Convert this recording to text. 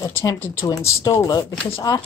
attempted to install it because I